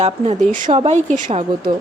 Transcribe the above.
আপনাদের সবাইকে স্বাগত।